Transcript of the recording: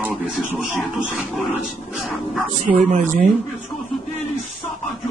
Desses nojentos figurantes. Foi mais um.